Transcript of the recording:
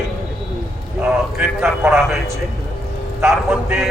গ্রেপ্তার করা হয়েছে। তার মধ্যে